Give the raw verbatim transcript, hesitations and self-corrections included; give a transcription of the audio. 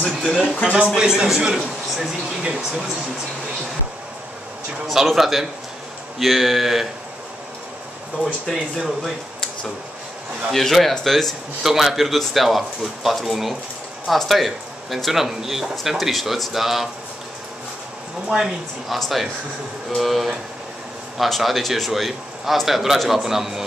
Cu ce n-am voie să înjur, să zic Y, să nu ziceți. Salut, frate! E... douăzeci și trei zero doi. Salut. E joi astăzi, tocmai a pierdut Steaua cu patru unu. Asta e. Menționăm, e, suntem triști toți, dar... Nu mai minți. Asta e. Uh, așa, deci e joi. Asta e, a durat ceva până am...